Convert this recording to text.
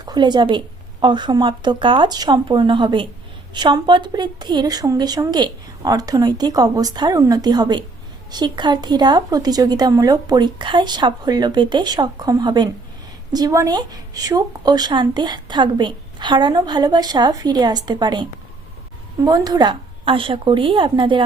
খুলে যাবে। অসমাপ্ত কাজ সম্পূর্ণ হবে। সম্পদ বৃদ্ধির সঙ্গে সঙ্গে অর্থনৈতিক অবস্থার উন্নতি হবে। শিক্ষার্থীরা প্রতিযোগিতামূলক পরীক্ষায় সাফল্য পেতে সক্ষম হবেন। জীবনে সুখ ও শান্তি থাকবে। হারানো ভালোবাসা ফিরে আসতে পারে। বন্ধুরা, আশা করি আপনাদের।